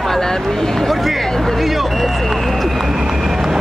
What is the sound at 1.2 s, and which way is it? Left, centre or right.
Speech, centre.